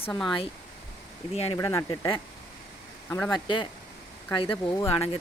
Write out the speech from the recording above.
മാസമായി ഇത് ഞാനിവിടെ നട്ടിട്ട്. നമ്മുടെ മറ്റേ കൈത പോവുകയാണെങ്കിൽ.